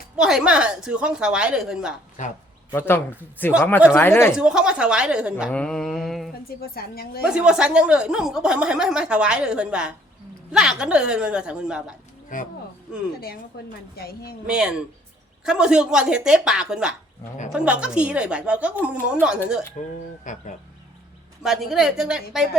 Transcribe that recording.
บ่ให้มาซื้อของถวายเลยเพิ่นว่า ครับ บ่ต้องซื้อของมาถวายเลย บ่ต้องซื้อของมาถวายเลยเพิ่นว่า เพิ่นสิบ่สันหยังเลย บ่สิบ่สันหยังเลยนมก็บ่ให้มาถวายเลยเพิ่นว่าลากกันเลยเพิ่นว่าซั่นเพิ่นว่าบัด ครับ โอ้แสดงว่าเพิ่นมั่นใจแฮง แม่นคันบ่ถือก่อนให้เตะปากเพิ่นว่า ครับ เพิ่นบอกกับทีเลยบัดบอกก็หมอนอนซั่นเลย โอ้ครับครับ บัดนี้ก็เลยจังได๋ไป